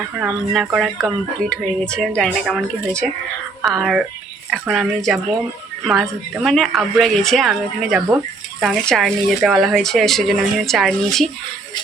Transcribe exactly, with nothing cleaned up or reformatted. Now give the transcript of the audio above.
এখন রান্না করা কমপ্লিট হয়ে গেছে, জানি না কেমন কি হয়েছে। আর এখন আমি যাব মাছ ধরতে, মানে আব্বুরা গেছে, আমি ওখানে যাব। তো আমাকে চার নিয়ে যেতে বলা হয়েছে, সেজন্য আমি এখানে চার নিয়েছি।